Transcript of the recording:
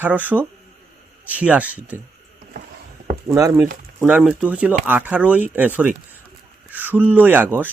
1886-তে। উনার মৃত্যু হয়েছিল 16ই আগস্ট।